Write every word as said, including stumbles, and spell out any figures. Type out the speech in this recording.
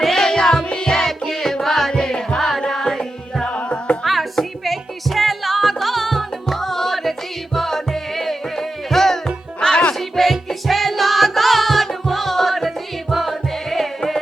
আমি একেবারে হারাইলাম। আসিবে কি সে লগন মোর জীবনে, আসিবে কি সে লগন মোর জীবনে।